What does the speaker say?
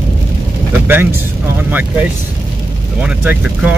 The banks are on my case. They want to take the car.